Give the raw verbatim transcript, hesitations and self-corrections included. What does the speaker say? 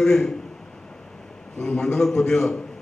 మన మండలం కొద్దిగా.